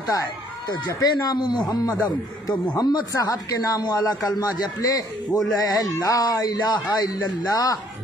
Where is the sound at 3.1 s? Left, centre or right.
Left.